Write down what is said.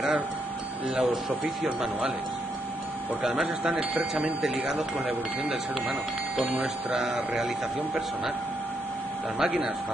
Los oficios manuales, porque además están estrechamente ligados con la evolución del ser humano, con nuestra realización personal. Las máquinas.